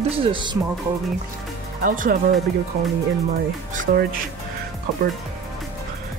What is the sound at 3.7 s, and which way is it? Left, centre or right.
Speech, right.